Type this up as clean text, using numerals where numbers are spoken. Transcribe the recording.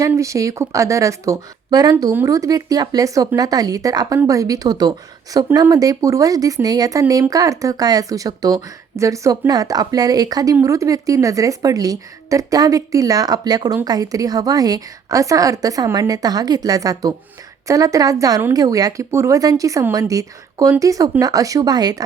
पूर्वजांविषयी खूप आदर असतो, परंतु मृत व्यक्ती आपल्या स्वप्नात आली तर आपण भयभीत होतो. स्वप्नामध्ये पूर्वज दिसणे याचा नेमका अर्थ काय असू शकतो? जर स्वप्नात आपल्याला एखादी मृत व्यक्ती नजरेस पडली तर त्या व्यक्तीला आपल्याकडून काहीतरी हवं आहे असा अर्थ सामान्यतः घेतला जातो. चला तर आज जाणून घेऊया की पूर्वजांशी संबंधित कोणती स्वप्न अशुभ आहेत.